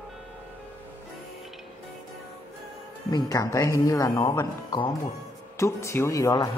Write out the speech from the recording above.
Mình cảm thấy hình như là nó vẫn có một chút xíu gì đó là.